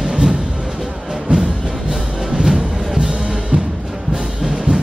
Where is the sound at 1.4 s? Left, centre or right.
Right.